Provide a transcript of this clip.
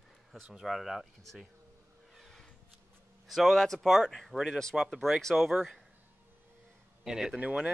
This one's rotted out, you can see. So that's apart, ready to swap the brakes over and get the new one in.